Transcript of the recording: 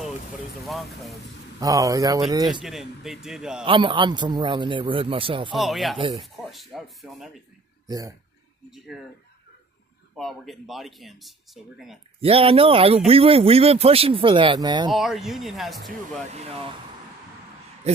But it was the wrong codes. Oh, is that what it is? They did get in. They did. I'm from around the neighborhood myself. Oh yeah, of course. I would film everything. Yeah. Did you hear? Well, we're getting body cams, so we're gonna. Yeah, I know. We've been pushing for that, man. Oh, our union has too, but you know.